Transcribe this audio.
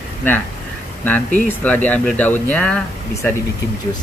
Nah, nanti setelah diambil daunnya bisa dibikin jus.